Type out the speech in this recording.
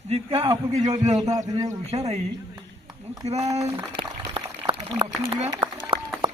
जितका आपुलकी जीवा तिचा होता, अतिशय हुशार आहे ही. म्हणून तिला आपण बक्षीस देऊया.